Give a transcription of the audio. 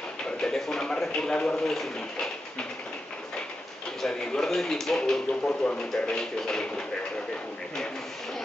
Per telèfon em va recordar Eduardo de Filippo. És a dir, Eduardo de Filippo, jo ho porto al meu terreny, que és l'europeu, és el que conec. Eh?